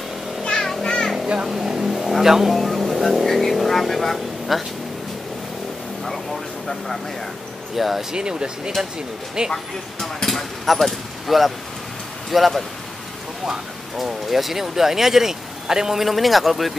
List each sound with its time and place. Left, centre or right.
0.4 s vehicle: centre
1.2 s vehicle: right
1.5 s speech: centre
2.5 s speech: centre
7.7 s speech: centre
8.1 s speech: right
9.5 s speech: centre
13.9 s speech: centre